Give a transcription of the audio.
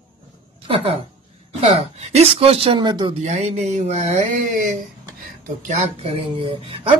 हाँ, इस क्वेश्चन में तो दिया ही नहीं हुआ है, तो क्या करेंगे अब।